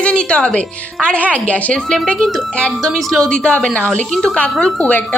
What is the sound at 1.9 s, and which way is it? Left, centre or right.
A woman's voice, centre.